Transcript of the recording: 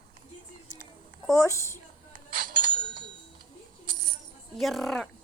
Koş. Yırr.